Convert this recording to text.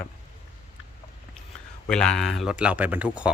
เวลารถเราไปบรรทุกของ